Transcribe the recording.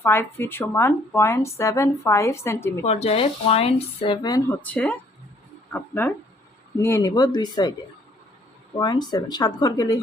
5 fit সমান 0.75 centimetre. পর্যায়ে 0.7 হচ্ছে আপনার নিয়ে নিব দুই সাইডে 0.7, 7 ঘর গেলেই।